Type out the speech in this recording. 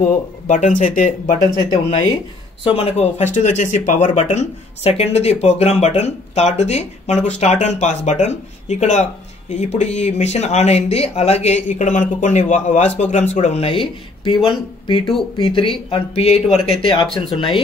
Buttons అయితే ఉన్నాయి. So మనకు ఫస్ట్ది వచ్చేసి పవర్ బటన్, సెకండ్ది ప్రోగ్రామ్ బటన్, థర్డ్ది మనకు start and pass button. ఇక్కడ ఇప్పుడు ఈ మిషన్ ఆన్ అయింది. అలాగే ఇక్కడ మనకు కొన్ని వాష్ ప్రోగ్రామ్స్ కూడా ఉన్నాయి. P1, P2, P3 and P8 వరకు అయితే ఆప్షన్స్ ఉన్నాయి.